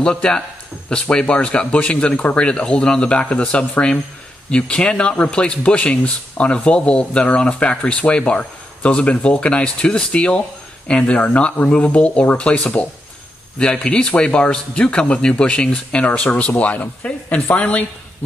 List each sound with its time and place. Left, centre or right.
0.0 s speech: centre
13.8 s speech: centre